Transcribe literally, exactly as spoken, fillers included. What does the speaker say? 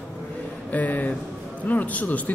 Ε, θέλω να ρωτήσω τον Στίβ.